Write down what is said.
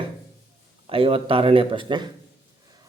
56ನೇ ಪ್ರಶ್ನೆ.